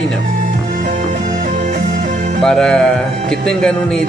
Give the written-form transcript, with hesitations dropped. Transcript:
Para que tengan una idea.